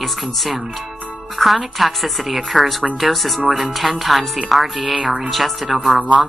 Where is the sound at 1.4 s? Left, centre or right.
Centre.